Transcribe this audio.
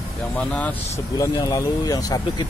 Yang mana sebulan yang lalu yang satu kita